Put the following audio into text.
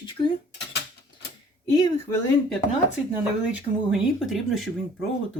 І хвилин 15 на невеличкому вогні потрібно, щоб він проготувався.